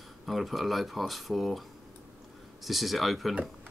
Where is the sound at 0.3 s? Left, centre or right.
Centre.